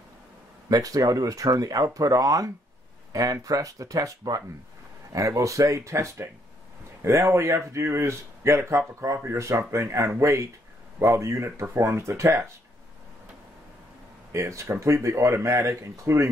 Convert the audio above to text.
Next thing I'll do is turn the output on and press the test button, and it will say testing. And then all you have to do is get a cup of coffee or something and wait while the unit performs the test. It's completely automatic, including